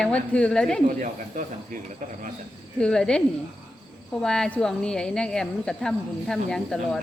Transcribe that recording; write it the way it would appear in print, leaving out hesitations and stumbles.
ดงว่าถืกแล้วเด้ ตัวเดียวกันตัวสันถืกแล้วก็กันว่าสัน ถืกแล้วเด้นี่ เพราะว่าช่วงนี้ไอ้นางแอมมันก็ทำบุญทำหยังตลอด